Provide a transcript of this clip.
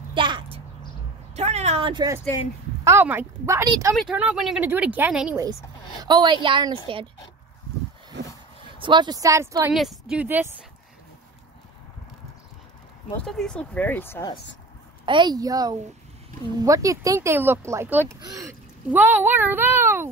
That. Turn it on, Tristan. Oh my, why do you tell me to turn off when you're gonna do it again anyways? Oh wait, yeah, I understand. So watch the satisfyingness do this. Most of these look very sus. Hey yo, what do you think they look like? Like, whoa, what are those?